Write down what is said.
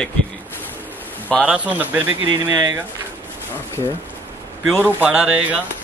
Check कीजिए, 1290 रुपये की रेंज में आएगा। ओके। प्योर उपाड़ा रहेगा।